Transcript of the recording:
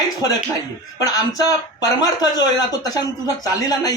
काहीच फरक नाहीये. पण आमचा परमार्थ जो आहे ना, तो तशानुसार चाललेला नाही.